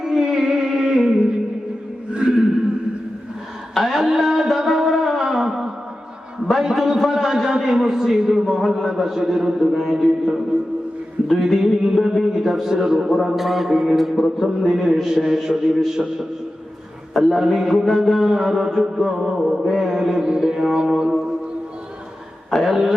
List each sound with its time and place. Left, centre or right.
0.0 s music: centre
2.1 s a sound: right
3.8 s a sound: centre
6.6 s a man's voice: centre
17.2 s a man's voice: centre
22.6 s a man's voice: centre